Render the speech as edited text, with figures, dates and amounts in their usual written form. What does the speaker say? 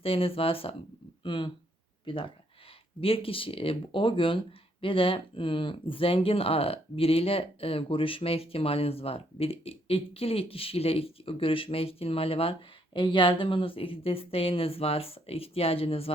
Desteğiniz varsa, bir dakika. Bir kişi o gün bir de zengin biriyle görüşme ihtimaliniz var. Bir etkili kişiyle görüşme ihtimali var. Yardımınız, desteğiniz var, ihtiyacınız var.